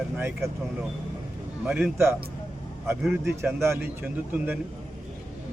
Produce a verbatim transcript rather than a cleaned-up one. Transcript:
నాయకత్వంలో మరింత అభివృద్ధి చెందాలి, చెందుతుందని.